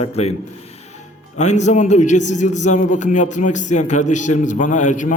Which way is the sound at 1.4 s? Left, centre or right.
Left.